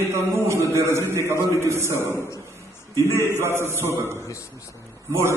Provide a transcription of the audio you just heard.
Это нужно для развития экономики в целом. Имея 20 соток, можно.